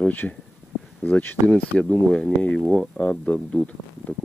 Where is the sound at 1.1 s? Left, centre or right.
Left.